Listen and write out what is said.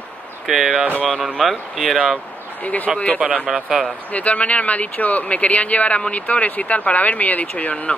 Que era tomado normal y era apto para embarazadas. De todas maneras me ha dicho, me querían llevar a monitores y tal para verme y he dicho yo no.